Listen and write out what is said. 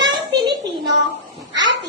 Pilipino, ating